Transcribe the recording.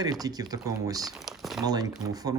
Тільки в такому ось маленькому форматі.